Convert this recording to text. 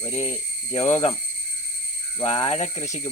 ഒരു രോഗം വാഴക്കൃഷിക്ക്.